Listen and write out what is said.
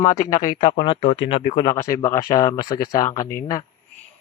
Matik nakita ko na to, tinabi ko lang kasi baka siya masagasaan kanina.